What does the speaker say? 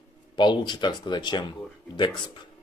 Получше, так сказать, чем DEXP.